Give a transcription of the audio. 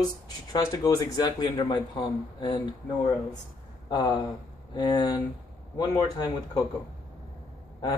She tries to go exactly under my palm and nowhere else. And one more time with Coco.